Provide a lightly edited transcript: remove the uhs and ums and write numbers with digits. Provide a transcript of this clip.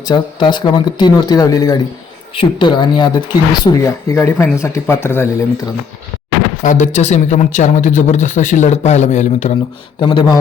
तास क्रमांक 3वरती धावलेली गाडी शूटर आणि आदत किंग सूर्या ही गाडी फायनलसाठी पात्र झालेली आहे मित्रांनो. आदतच्या सेमी क्रमांक 4मध्ये जबरदस्त अशी लढत पाहायला मिळाली मित्रांनो. त्यामध्ये भावा.